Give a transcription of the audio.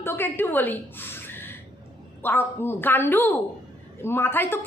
তোকে একটু বলি, গান্ডু মাথায় তো।